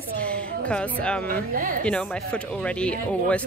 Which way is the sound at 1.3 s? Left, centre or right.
Right.